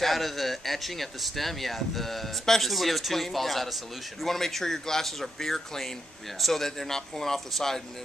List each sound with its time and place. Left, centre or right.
0.0 s speech: centre